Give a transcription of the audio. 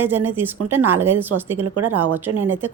అనేది తీసుకుంటే 4-5 స్వస్తికులు కూడా రావచ్చు. నేనైతే.